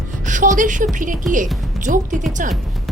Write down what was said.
স্বদেশে ফিরে গিয়ে যোগ দিতে চান।